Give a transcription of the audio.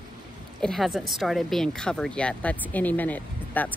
It hasn't started being covered yet. That's any minute that's